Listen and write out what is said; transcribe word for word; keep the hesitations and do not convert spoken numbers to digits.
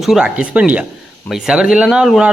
છું રાકેશ પંડ્યા. મહીસાગર જિલ્લાના લુણાવાડા.